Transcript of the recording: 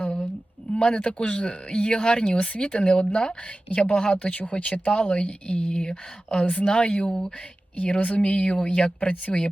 У мене також є гарні освіти, не одна. Я багато чого читала і знаю, і розумію, як працює.